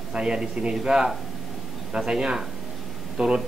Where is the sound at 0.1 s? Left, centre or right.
Centre.